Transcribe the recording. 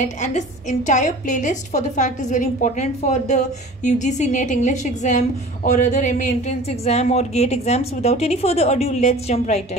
And this entire playlist for the fact is very important for the UGC NET English exam or other MA entrance exam or GATE exams. Without any further ado, let's jump right in.